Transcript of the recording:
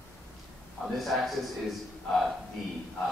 On this axis is the